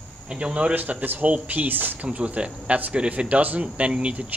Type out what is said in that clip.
And you'll notice that this whole piece comes with it. That's good. If it doesn't, then you need to